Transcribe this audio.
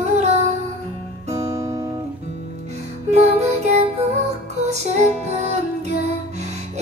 난 내게 묻고 싶은 게.